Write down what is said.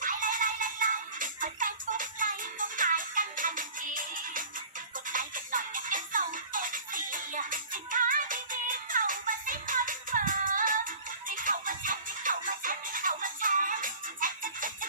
ไลค์ไลค์ไลค์ไลค์เปิดเฟซบุ๊กไลค์ก็ขายกันทันที กดไลค์กันหน่อยนะ F ส่ง FC สินค้าดีๆเข้ามาสิ confirm รีบเข้ามาแชทรีบเข้ามาแชทรีบเข้ามาแชร์แชทแชทแชท